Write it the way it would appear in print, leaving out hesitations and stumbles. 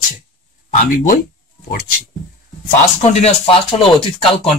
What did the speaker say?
আমি বই পড়ছি। Past continuous, past হলো অতীতকাল।